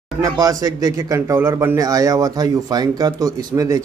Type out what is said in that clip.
अपने पास एक देखिए कंट्रोलर बनने आया हुआ था यूफाइंग का, तो इसमें देखिए।